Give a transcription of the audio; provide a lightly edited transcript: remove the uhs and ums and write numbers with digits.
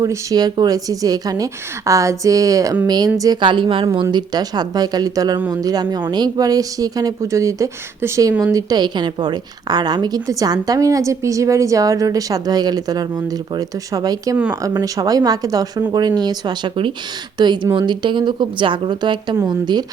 Share করেছি যে এখানে যে মেন যে কালীমার মন্দিরটা, সাত ভাই কালীতলার মন্দির, আমি অনেকবার এসেছি এখানে পুজো দিতে। তো সেই মন্দিরটা এখানে পড়ে। আর আমি কিন্তু জানতামই না যে পিসি বাড়ি যাওয়ার রোডে সাত ভাই কালীতলার মন্দির পড়ে। তো সবাইকে মানে সবাই মাকে দর্শন করে নিয়েছো আশা করি। তো এই মন্দিরটা কিন্তু খুব জাগ্রত একটা মন্দির।